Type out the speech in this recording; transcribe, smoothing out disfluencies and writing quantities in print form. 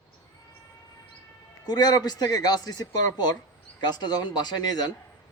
courier office থেকে গাছ receive করার পর গাছটা যখন বাসায় নিয়ে যান,